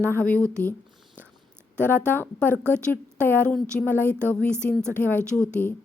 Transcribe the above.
हवी होती. तर आता परकरची तयार उंची मला इथं 20 इंच ठेवायची होती.